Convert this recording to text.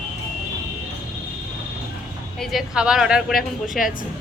এই যে খাবার অর্ডার করে এখন বসে আছি।